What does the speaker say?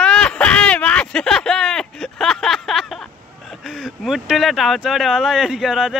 मुटुले ठाउँ चढ्यो होला यतिखेर चाहिँ।